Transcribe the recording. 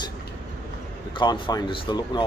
They can't find us. They're looking all.